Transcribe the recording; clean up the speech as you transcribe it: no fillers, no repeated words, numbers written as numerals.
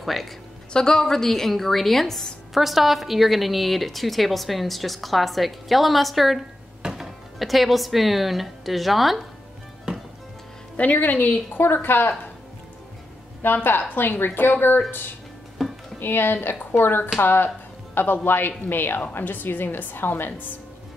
Quick. So I'll go over the ingredients. First off, you're gonna need 2 tablespoons just classic yellow mustard, a tablespoon Dijon. Then you're gonna need 1/4 cup nonfat plain Greek yogurt and a 1/4 cup of a light mayo. I'm just using this Hellmann's.